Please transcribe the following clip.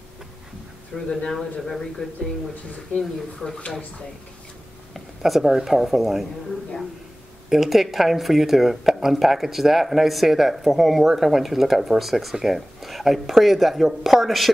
Through the knowledge of every good thing which is in you for Christ's sake. That's a very powerful line. Yeah. It'll take time for you to unpackage that. And I say that for homework, I want you to look at verse 6 again. I pray that your partnership